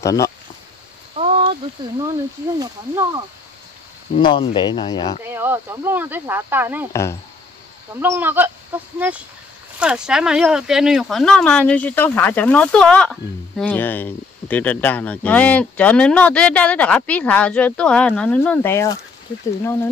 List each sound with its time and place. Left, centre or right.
0.0 s speech: centre
1.2 s a sound: centre
2.6 s speech: centre
4.2 s speech: centre
5.3 s speech: centre
6.9 s speech: centre
7.9 s speech: centre